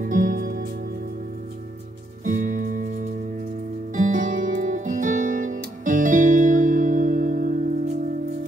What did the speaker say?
(no speech)